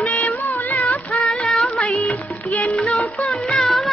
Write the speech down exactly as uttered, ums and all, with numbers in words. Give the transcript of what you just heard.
ఫలమై ఎన్నుకున్న.